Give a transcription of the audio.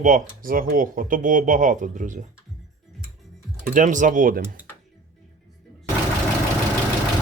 Ба, заглохло. То було багато, друзі. Ідемо заводимо.